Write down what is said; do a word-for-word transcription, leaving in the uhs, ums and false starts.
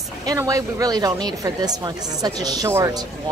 In a way, we really don't need it for this one because it's such a short walk.